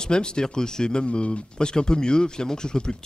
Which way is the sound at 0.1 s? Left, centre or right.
Left.